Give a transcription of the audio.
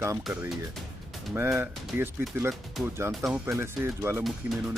काम कर रही है। मैं डीएसपी तिलक को जानता हूं पहले से, ज्वालामुखी में इन्होंने।